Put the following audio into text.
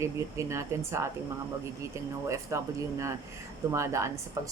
Tribute din natin sa ating mga magigiting na OFW na dumadaan sa.